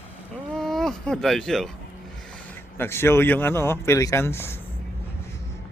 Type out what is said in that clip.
Oh, drive show. Nag-show yung ano, oh, Pelicans.